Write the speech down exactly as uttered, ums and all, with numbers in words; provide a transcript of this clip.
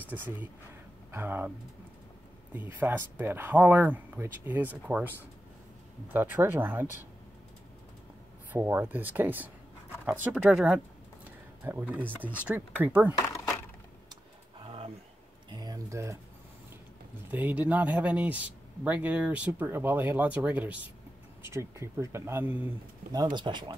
To see uh, the Fastbed Hauler, which is, of course, the treasure hunt for this case. Uh, Super Treasure Hunt, that is the Street Creeper. Um, and uh, they did not have any regular super, well, they had lots of regular Street Creepers, but none, none of the special ones.